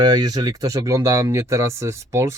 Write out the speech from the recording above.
Jeżeli ktoś ogląda mnie teraz z Polski,